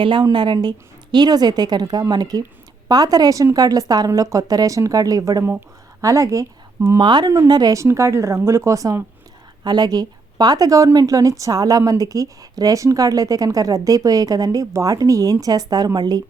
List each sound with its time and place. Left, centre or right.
0.0 s a woman's voice: right
0.3 s speech: right
7.0 s speech: right
7.4 s speech: right
7.8 s speech: right
9.6 s speech: right